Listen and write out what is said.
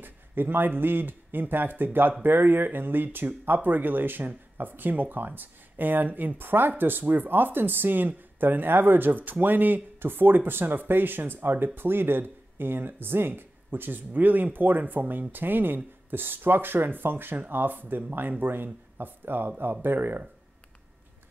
It might impact the gut barrier and lead to upregulation of chemokines. And in practice, we've often seen that an average of 20 to 40% of patients are depleted in zinc, which is really important for maintaining the structure and function of the membrane barrier.